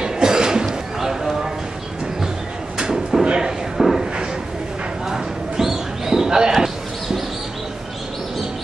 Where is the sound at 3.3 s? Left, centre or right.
Centre.